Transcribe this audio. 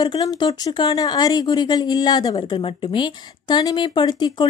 தொற்றுக்கான அறிகுறிகள் இல்லாதவர்கள் மட்டுமே தனிமைப்படுத்திக்.